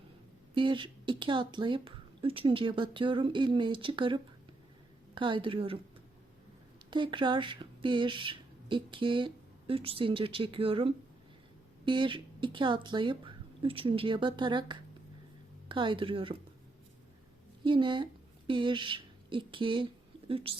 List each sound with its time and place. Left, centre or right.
0.5 s speech: centre
6.9 s speech: centre
17.7 s speech: centre